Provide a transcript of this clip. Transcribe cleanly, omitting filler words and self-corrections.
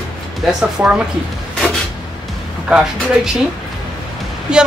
Dessa forma aqui. Encaixa direitinho. E a